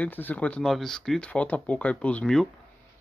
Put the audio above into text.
159 inscritos, falta pouco aí pros 1000.